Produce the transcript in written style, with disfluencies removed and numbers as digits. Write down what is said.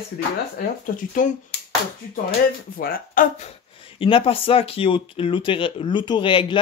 C'est dégueulasse. Allez hop, toi tu tombes, toi tu t'enlèves, voilà, hop. Il n'a pas ça qui est l'autoréglage.